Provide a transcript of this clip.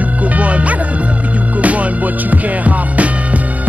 You could run, but you can't hide.